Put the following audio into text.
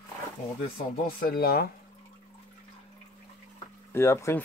On redescend dans celle-là. Et après, une